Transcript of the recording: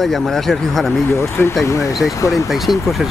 Llamar a Sergio Jaramillo, 239-645-65.